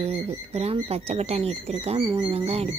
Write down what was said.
Gram பச்சை பட்டாணி எடுத்திருக்கேன். 3 வெங்காயம்.